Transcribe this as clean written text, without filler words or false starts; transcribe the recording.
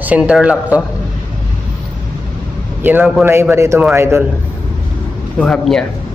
Center lock to. Yan lang po na iba dito mga idol. Yung hub niya.